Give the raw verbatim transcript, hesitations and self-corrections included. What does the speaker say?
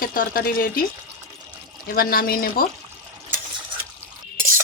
তরকারি রেডি, এবার নামিয়ে নেব।